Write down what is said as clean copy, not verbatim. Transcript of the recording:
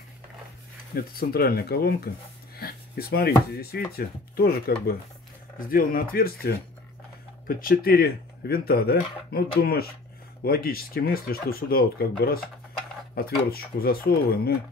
Это центральная колонка. И смотрите, здесь, видите, тоже как бы сделано отверстие под 4 винта, да? Ну, думаешь, логически мысли, что сюда вот как бы раз отверточку засовываем и